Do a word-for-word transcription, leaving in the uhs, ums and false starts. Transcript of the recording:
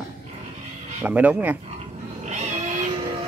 Là mới đúng nha.